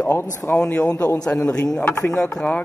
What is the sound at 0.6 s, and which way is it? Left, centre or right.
A man's voice, centre.